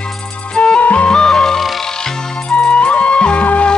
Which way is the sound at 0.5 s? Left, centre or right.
Left.